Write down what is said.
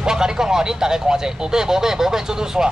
我共你讲吼，恁大家看者，有买无买，无买做拄煞。